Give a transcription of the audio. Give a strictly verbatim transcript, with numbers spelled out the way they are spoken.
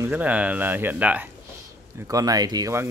Rất là là hiện đại. Con này thì các bác.